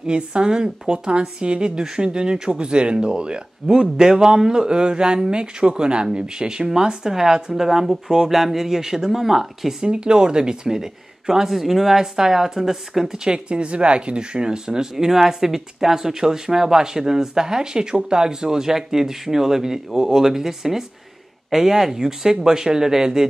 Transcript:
İnsanın potansiyeli düşündüğünün çok üzerinde oluyor. Bu devamlı öğrenmek çok önemli bir şey. Şimdi master hayatımda ben bu problemleri yaşadım ama kesinlikle orada bitmedi. Şu an siz üniversite hayatında sıkıntı çektiğinizi belki düşünüyorsunuz. Üniversite bittikten sonra çalışmaya başladığınızda her şey çok daha güzel olacak diye düşünüyor olabilirsiniz. Eğer yüksek başarılar elde